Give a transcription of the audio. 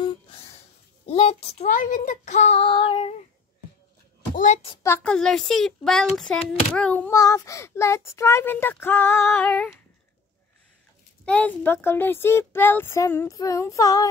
Let's drive in the car. Let's buckle our seatbelts and vroom off. Let's drive in the car. Let's buckle our seatbelts and vroom far.